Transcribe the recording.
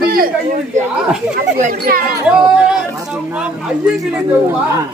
ஐயங்கிளி.